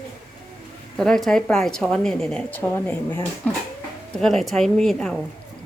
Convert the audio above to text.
ตอนแรกใช้ปลายช้อนเนี่ยช้อนเนี่ยเห็นไหมคะ แล้วก็เลยใช้มีดเอา